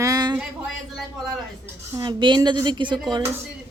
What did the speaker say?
হ্যাঁ, বেনরা যদি কিছু করে।